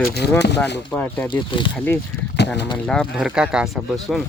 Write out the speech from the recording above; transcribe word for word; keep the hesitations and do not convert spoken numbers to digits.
भरून बालू पाट्या देतोय खाली. त्यानं म्हणला भर का का असा बसून.